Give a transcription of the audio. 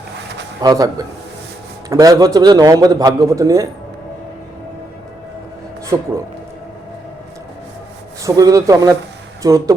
ভালো থাকবেন। এবার হচ্ছে নবমপতি ভাগ্যপতি নিয়ে শুক্র। শুক্র কিন্তু আমরা চতুর্থ।